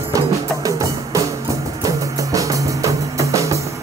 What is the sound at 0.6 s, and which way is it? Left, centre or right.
Music, right.